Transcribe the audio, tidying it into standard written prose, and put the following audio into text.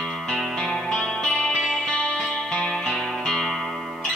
(no speech)